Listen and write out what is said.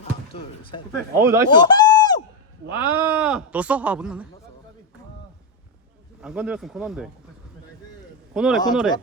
둘, 셋. 어우, 나이스. 와. 넣었어? 아, 못 넣네. 안 건드렸으면 코너인데. 코너래, 코너래.